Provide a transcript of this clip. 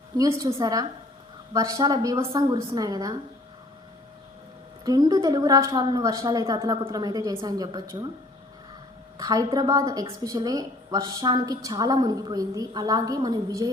News చూసారా? వర్షాల బీభత్సం కురుస్తున్నాయి కదా. రెండు తెలుగు రాష్ట్రాలను వర్షాలు అయితే అతలాకుతలం అయితే చేశాయని చెప్పొచ్చు. హైదరాబాద్ ఎస్పెషల్లీ వర్షానికి చాలా మునిగిపోయింది. అలాగే మన.